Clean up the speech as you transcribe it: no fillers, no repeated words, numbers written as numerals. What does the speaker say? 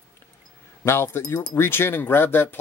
Now, if you reach in and grab that